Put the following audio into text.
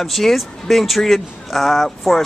She is being treated for a